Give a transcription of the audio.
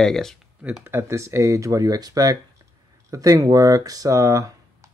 I guess at this age, what do you expect? The thing works.